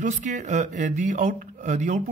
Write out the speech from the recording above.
Zero scale, the output.